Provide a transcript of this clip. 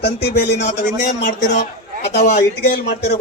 ತಂತಿ ಬೇಲಿನೋ ಅಥವಾ ಇನ್ನೇನ್ ಮಾಡ್ತಿರೋ ಅಥವಾ ಇಟ್ಟಿಗೆಯಲ್ಲಿ ಮಾಡ್ತಿರೋ.